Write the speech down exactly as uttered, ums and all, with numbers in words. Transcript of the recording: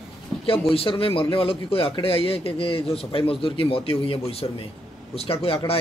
क्या बोईसर में मरने वालों की कोई आंकड़े आई है कि, कि जो सफाई मजदूर की मौतें हुई हैं बोईसर में, उसका कोई आंकड़ा?